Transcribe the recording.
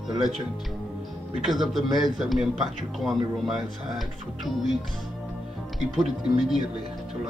The legend. Because of the meds that me and Patrick Kwame Romance had for 2 weeks, he put it immediately to